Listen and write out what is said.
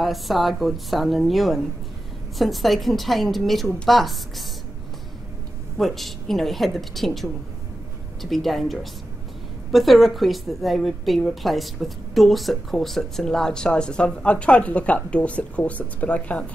Sargood, Son and Ewan, since they contained metal busks, which, you know, had the potential to be dangerous, with a request that they would be replaced with Dorset corsets in large sizes. I've tried to look up Dorset corsets, but I can't